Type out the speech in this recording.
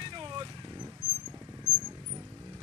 Minut.